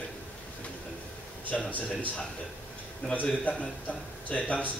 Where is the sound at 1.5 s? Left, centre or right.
Centre.